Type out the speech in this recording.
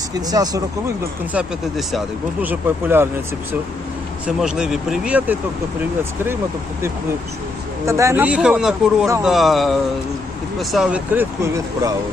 З кінця 40-х до кінця 50-х, бо дуже популярні ці всеможливі привіти, тобто привіт з Криму, тобто ти Тоді й на фото, приїхав на курорт, да, підписав відкритку і відправив.